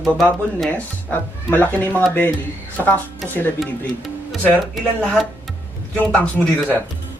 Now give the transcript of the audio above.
Nagbabubble nest at malaki na yung mga belly, saka po sila binibreed. Sir, ilan lahat yung tanks mo dito, sir?